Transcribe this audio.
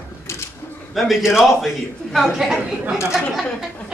Let me get off of here. Okay.